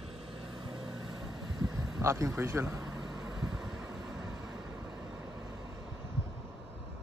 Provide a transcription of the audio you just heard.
阿平回去了。